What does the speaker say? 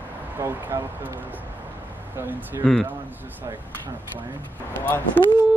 Gold calipers, the interior, that one's just like kind of plain. What?